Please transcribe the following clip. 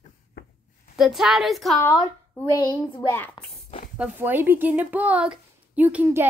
The title is called Rain's Wax. Before you begin the book, you can get